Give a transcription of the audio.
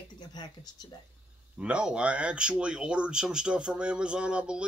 A package today. No, I actually ordered some stuff from Amazon, I believe.